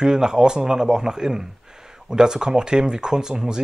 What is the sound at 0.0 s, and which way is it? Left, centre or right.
Speech, centre.